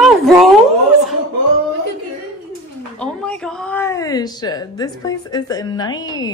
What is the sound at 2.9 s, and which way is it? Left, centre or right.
A woman's voice, centre.